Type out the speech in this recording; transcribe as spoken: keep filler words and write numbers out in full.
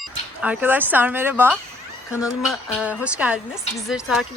Arkadaşlar merhaba. Kanalıma e, hoş geldiniz. Bizleri takip